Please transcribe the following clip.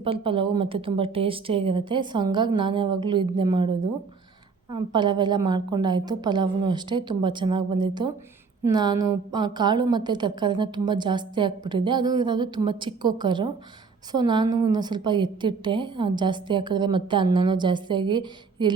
Simple pulao ಮತ್ತು ತುಂಬ ಟೇಸ್ಟಿಯಾಗಿರುತ್ತೆ. ಸೊ ಹಂಗಾಗಿ ನಾನು ಯಾವಾಗಲೂ ಇದನ್ನೇ ಮಾಡೋದು. ಪಲಾವೆಲ್ಲ ಮಾಡ್ಕೊಂಡಾಯಿತು. ಪಲಾವು ಅಷ್ಟೇ ತುಂಬ ಚೆನ್ನಾಗಿ ಬಂದಿತ್ತು. ನಾನು ಕಾಳು ಮತ್ತು ತರಕಾರಿನ ತುಂಬ ಜಾಸ್ತಿ ಹಾಕ್ಬಿಟ್ಟಿದ್ದೆ. ಅದು ಇರೋದು ತುಂಬ ಚಿಕ್ಕ ಕುಕ್ಕರು. ಸೊ ನಾನು ಇನ್ನೊಂದು ಸ್ವಲ್ಪ ಎತ್ತಿಟ್ಟೆ. ಜಾಸ್ತಿ ಹಾಕಿದ್ರೆ ಮತ್ತೆ ಅನ್ನನೂ ಜಾಸ್ತಿಯಾಗಿ.